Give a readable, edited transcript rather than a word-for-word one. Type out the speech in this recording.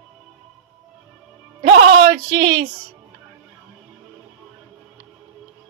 Oh, jeez.